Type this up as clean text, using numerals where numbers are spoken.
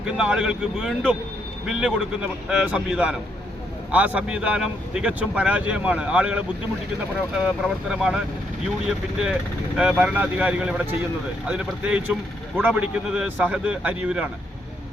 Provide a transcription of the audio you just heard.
ആളുകൾക്ക് വീണ്ടും ബില്ല് കൊടുക്കുന്ന സംവിധാനം, ആ സംവിധാനം തികച്ചും പരാജയമാണ്. ആളുകളെ ബുദ്ധിമുട്ടിക്കുന്ന പ്രവർത്തനമാണ് UDFന്റെ ഭരണാധികാരികൾ ഇവിടെ ചെയ്യുന്നത്. അതിന് പ്രത്യേകിച്ചും കുട പിടിക്കുന്നത് സഹദ് അരിയൂരാണ്.